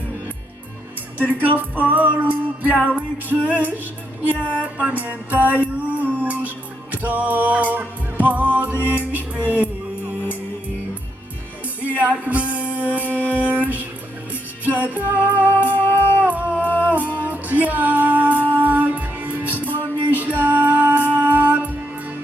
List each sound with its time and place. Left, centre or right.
1.2 s music: right
11.9 s music: right
13.0 s music: left
13.2 s music: right
15.6 s music: left
16.2 s music: right